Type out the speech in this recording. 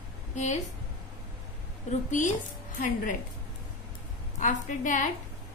Is rupees 100. After that,